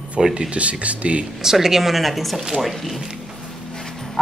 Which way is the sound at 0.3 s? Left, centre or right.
Right.